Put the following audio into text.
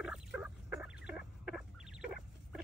(no speech)